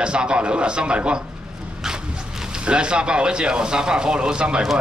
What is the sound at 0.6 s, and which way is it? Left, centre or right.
Speech, right.